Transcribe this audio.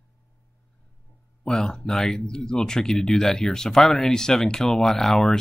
Well, no, it's a little tricky to do that here. So 587 kilowatt hours.